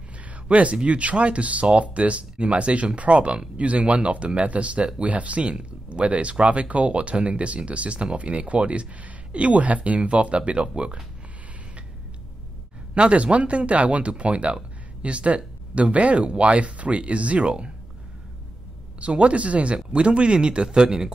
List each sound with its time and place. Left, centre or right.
0.5 s speech: right
5.4 s speech: right
12.9 s speech: right
18.9 s speech: right